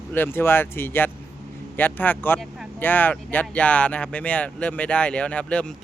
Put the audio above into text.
เริ่มที่ว่าที่ยัดผ้าก๊อซ ยัดยานะครับแม่ๆเริ่มไม่ได้แล้วนะครับ เริ่ม